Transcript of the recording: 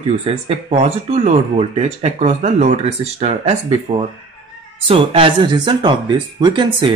Produces a positive load voltage across the load resistor as before. So as a result of this, we can say